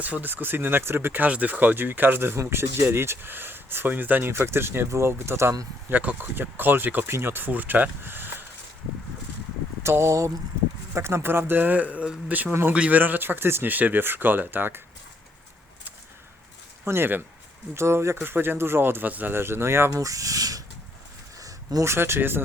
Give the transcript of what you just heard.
Dyskusyjny, na który by każdy wchodził i każdy by mógł się dzielić swoim zdaniem, faktycznie byłoby to tam jakkolwiek opiniotwórcze, to tak naprawdę byśmy mogli wyrażać faktycznie siebie w szkole, tak? No nie wiem. To jak już powiedziałem, dużo od was zależy. No ja muszę, czy jestem